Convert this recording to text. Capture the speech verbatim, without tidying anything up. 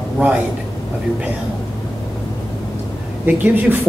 right of your panel. It gives you